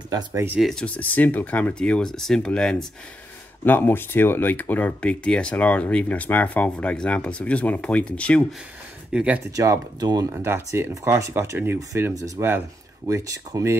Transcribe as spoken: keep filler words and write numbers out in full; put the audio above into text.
That's basically it. It's just a simple camera to use, a simple lens, not much to it like other big D S L Rs or even your smartphone, for that example. So if you just want to point and shoot, you'll get the job done, and that's it. And of course you got your new films as well, which come in.